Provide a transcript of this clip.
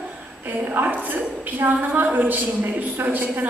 Artı planlama ölçeğinde üst ölçekten